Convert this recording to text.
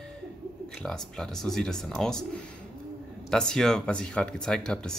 Glasplatte. So sieht es dann aus. Das hier, was ich gerade gezeigt habe, das